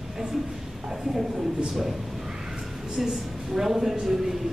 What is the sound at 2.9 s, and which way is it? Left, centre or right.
A woman's voice, centre.